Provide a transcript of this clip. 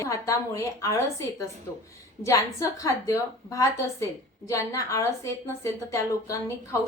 भातामुळे आळस येत असतो. ज्यांचं खाद्य भात असेल, ज्यांना आळस येत नसेल तर त्या लोकांनी खाऊ.